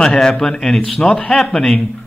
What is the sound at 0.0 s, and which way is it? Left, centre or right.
A man's voice, centre.